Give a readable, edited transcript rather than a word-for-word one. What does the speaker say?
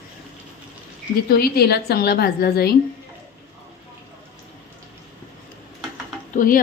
म्हणजे तोही तेलात चांगला भाजला जाईल. तोही.